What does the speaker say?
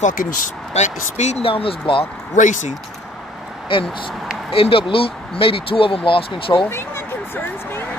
Fucking speeding down this block, racing, and end up maybe two of them lost control. The thing that concerns me.